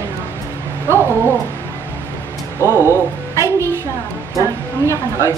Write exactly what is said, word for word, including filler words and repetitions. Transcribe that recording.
Oo. Oo. Ay, hindi siya. Oh. Umiyak ka na. Ay.